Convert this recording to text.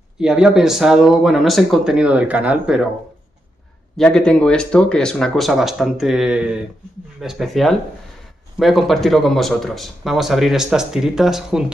Y había pensado, bueno, no es el contenido del canal, pero ya que tengo esto, que es una cosa bastante especial, voy a compartirlo con vosotros. Vamos a abrir estas tiritas juntos.